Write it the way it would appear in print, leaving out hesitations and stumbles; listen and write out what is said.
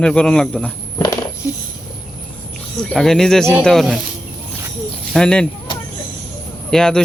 করণ লাগতো না, আগে নিজে চিন্তা করবেন। হ্যাঁ নেন। ইহা।